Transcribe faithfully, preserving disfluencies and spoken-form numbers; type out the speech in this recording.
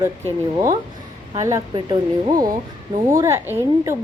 ನೀವು ಹಾಲು ಹಾಕ್ಬಿಟ್ಟು ನೀವು ನೂರ ಎಂಟು.